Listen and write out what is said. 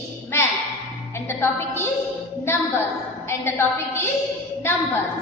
Math, and the topic is numbers. And the topic is numbers.